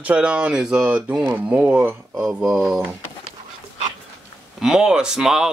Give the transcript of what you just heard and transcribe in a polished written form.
Concentrate on is doing more of more small.